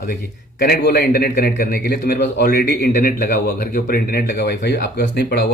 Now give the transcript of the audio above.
अब देखिए कनेक्ट बोला इंटरनेट कनेक्ट करने के लिए, तो मेरे पास ऑलरेडी इंटरनेट लगा हुआ, घर के ऊपर इंटरनेट लगा वाईफाई, आपके पास नहीं पड़ा हुआ।